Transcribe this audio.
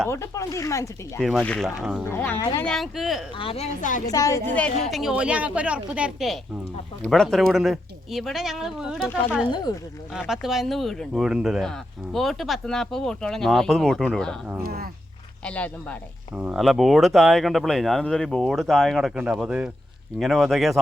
Vote ഇപ്പോഴും തീരുമാനിച്ചിട്ടില്ല. തീരുമാനിച്ചിട്ടില്ല. അത് അങ്ങനെ ഞങ്ങക്ക് സാധിച്ചു തരുന്നുണ്ടെങ്കിൽ ഓല് ഞങ്ങൾക്ക് ഒരു ഉറപ്പ് തരട്ടെ. ഇവിടെ എത്ര വീടുണ്ട്? ഇവിടെ ഞങ്ങൾ വീടൊക്കെ 10-11 വീടുണ്ട്. വീടുണ്ട് അല്ലേ? ബോട്ട് 10-40 വോട്ടോളം. 40 ബോട്ടുണ്ട് ഇവിടെ. എല്ലാതും പാടെ. അല്ല, ബോർഡ് താഴെ കണ്ടപ്പോഴേ ഞാനെന്താ ഈ ബോർഡ് താഴെ കിടക്കുന്നുണ്ട്. അപ്പോൾ അത് ഇങ്ങനെ ഒതൊക്കെ.